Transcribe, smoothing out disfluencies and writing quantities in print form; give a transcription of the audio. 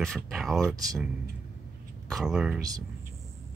Different palettes and colors. And